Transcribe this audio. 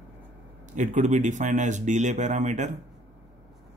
It could be defined as delay parameter.